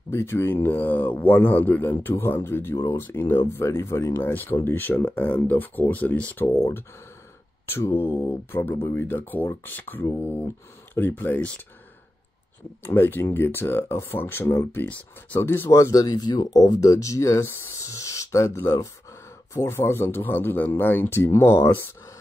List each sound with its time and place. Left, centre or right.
0.1 s speech: left
4.2 s speech: left
7.6 s speech: left
12.8 s speech: left
15.7 s speech: left